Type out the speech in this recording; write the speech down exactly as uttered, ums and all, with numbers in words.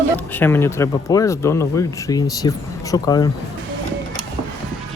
Ще мені треба пояс до нових джинсів. Шукаю.